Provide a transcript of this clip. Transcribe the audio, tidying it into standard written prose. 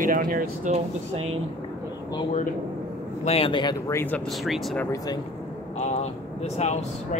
Down here, it's still the same with lowered land. They had to raise up the streets and everything. This house right